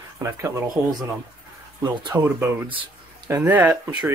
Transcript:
And I've cut little holes in them, little toad abodes. And that, I'm sure you